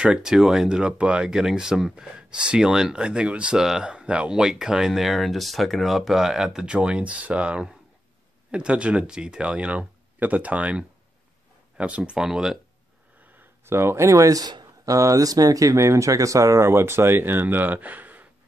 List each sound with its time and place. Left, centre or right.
0.0 s speech: centre
3.5 s speech: centre
4.9 s speech: centre; by 12.2 s right
12.2 s speech: centre
13.7 s speech: right
15.7 s speech: right